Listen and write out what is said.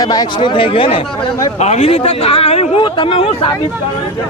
Bike slip થઈ ગયો ને. આવી રીતે તમે હું સાબિત કરો?